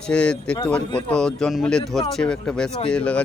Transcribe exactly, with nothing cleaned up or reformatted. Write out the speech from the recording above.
সে দেখতে পাচ্ছি কতজন মিলে ধরছে একটা ব্যাসকে লাগা।